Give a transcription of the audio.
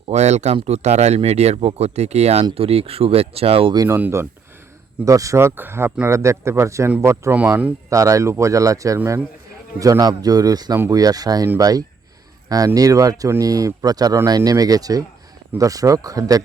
Welcome to Tarail মিডিয়ার পক্ষ থেকে আন্তরিক শুভেচ্ছা অভিনন্দন। দর্শক, আপনারা দেখতে পাচ্ছেন বর্তমান তাড়াইল উপজেলা চেয়ারম্যান জনাব জহিরুল ইসলাম ভুইয়া শাহিন ভাই নির্বাচনী প্রচারণায় নেমে গেছে। দর্শক।